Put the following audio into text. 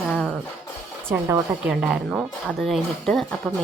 ചെണ്ടോട്ടൊക്കെ ഉണ്ടായിരുന്നു. അത് കഴിഞ്ഞിട്ട് അപ്പം.